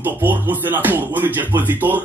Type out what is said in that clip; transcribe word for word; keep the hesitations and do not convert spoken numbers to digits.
Topor, un senator, un înger păzitor.